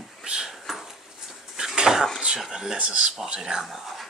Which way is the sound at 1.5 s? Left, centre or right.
Centre.